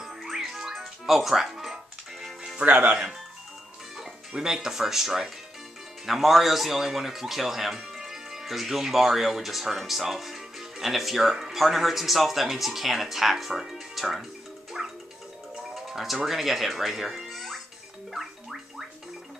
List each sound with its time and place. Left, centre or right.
0.0 s music: centre
2.6 s speech: right
4.3 s speech: centre
14.8 s music: centre
15.7 s speech: centre
18.1 s a sound: centre